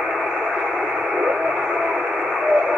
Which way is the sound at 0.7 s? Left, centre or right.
Centre.